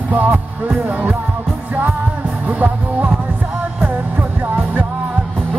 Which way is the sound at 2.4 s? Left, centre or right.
Right.